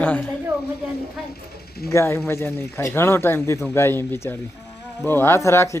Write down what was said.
જો મજાની ખાય. ગાય મજા નહીં ખાય. ઘણો ટાઈમ દીધું ગાય બિચારી, બહુ હાથ રાખી.